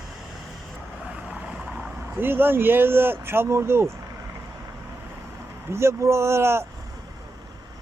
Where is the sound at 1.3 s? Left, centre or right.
Centre.